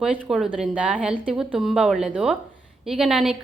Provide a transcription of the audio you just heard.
ಉಪಯೋಗಿಸ್ಕೊಳ್ಳೋದ್ರಿಂದ ಹೆಲ್ತಿಗೂ ತುಂಬ ಒಳ್ಳೆಯದು. ಈಗ ನಾನು ಈ